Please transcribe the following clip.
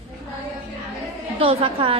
Dos a cada.